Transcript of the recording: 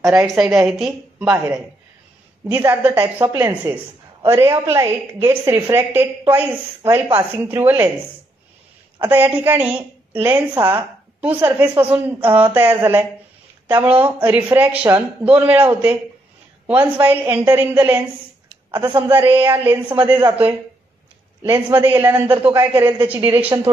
Right side आहे ती बाहेर आहे. These are the types of lenses. A ray of light gets refracted twice while passing through a lens. आता या ठिकाणी लेन्स हा टू सरफेसपासून तयार झाला आहे, त्यामुळं रिफ्रॅक्शन दोन वेळा होते. Once while entering the lens. आता समजा रे या लेन्समध्ये जातोय, लेन्समध्ये गेल्यानंतर तो काय करेल? त्याची डिरेक्शन.